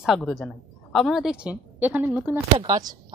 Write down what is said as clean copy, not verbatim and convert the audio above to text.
স্বাগত জানাই। আপনারা দেখছেন এখানে নতুন একটা গাছ।